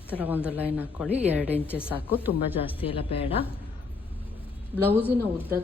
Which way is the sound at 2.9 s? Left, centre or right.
Centre.